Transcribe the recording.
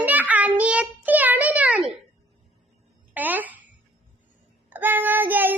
അനിയത്തിയാണ് ഞാന്. അപ്പൊ ഞങ്ങൾ.